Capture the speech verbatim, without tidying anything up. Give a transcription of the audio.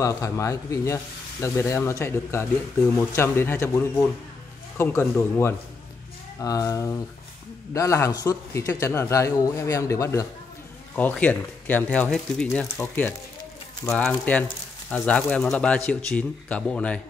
Vào thoải mái quý vị nhé. Đặc biệt là em nó chạy được cả điện từ một trăm đến hai trăm bốn mươi vôn, không cần đổi nguồn. À, đã là hàng suốt thì chắc chắn là radio ép em đều bắt được. Có khiển kèm theo hết quý vị nhé, có khiển và anten. À, giá của em nó là ba triệu chín cả bộ này.